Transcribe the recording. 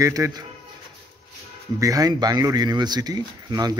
Located behind Bangalore University,